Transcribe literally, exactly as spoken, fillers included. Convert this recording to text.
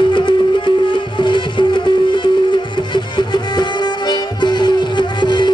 (no speech)